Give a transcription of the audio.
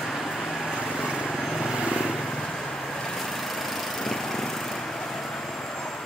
(no speech)